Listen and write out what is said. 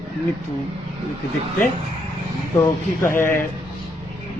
মৃত্যু দেখতে। তো কি কহে।